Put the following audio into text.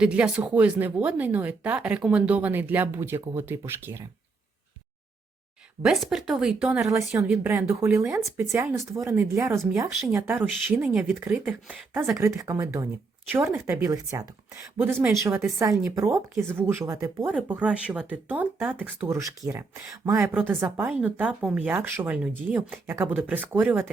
Для сухої, зневодненої та рекомендований для будь-якого типу шкіри. Безспиртовий тонер-лосьйон від бренду Holyland спеціально створений для розм'якшення та розчинення відкритих та закритих комедонів, чорних та білих цяток. Буде зменшувати сальні пробки, звужувати пори, покращувати тон та текстуру шкіри. Має протизапальну та пом'якшувальну дію, яка буде прискорювати